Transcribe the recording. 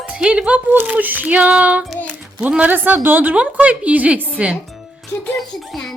Helva bulmuş ya. Evet. Bunun arasına dondurma mı koyup yiyeceksin? Çıtır çıtır yani.